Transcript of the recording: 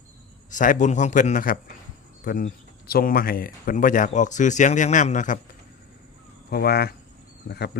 สายบุญของเพิ่นนะครับ เพิ่นส่งมาให้เพิ่นบ่อยากออกชื่อเสียงเรียงนามนะครับ เพราะว่า นะครับ